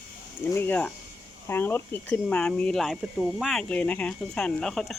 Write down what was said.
อันนี้ก็ ทางรถขึ้นมามีหลายประตูมากเลยนะคะ ทุกท่านแล้วเขาจะ